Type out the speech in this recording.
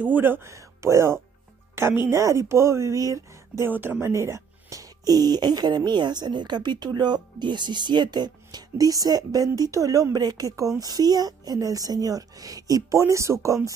Seguro puedo caminar y puedo vivir de otra manera. Y en Jeremías, en el capítulo 17, dice: bendito el hombre que confía en el Señor y pone su